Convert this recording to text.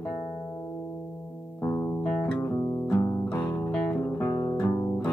(no speech)